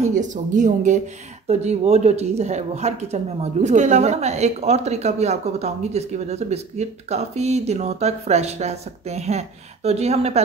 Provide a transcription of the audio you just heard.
ये सोगी होंगे। तो जी वो जो चीज़ है वो हर किचन में मौजूद होती है। इसके अलावा ना मैं एक और तरीका भी आपको बताऊंगी जिसकी वजह से बिस्किट काफ़ी दिनों तक फ्रेश रह सकते हैं। तो जी हमने पहले